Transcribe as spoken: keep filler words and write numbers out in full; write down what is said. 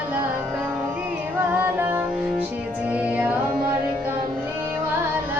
কামলিওয়ালা, সে যে আমার কামলিওয়ালা।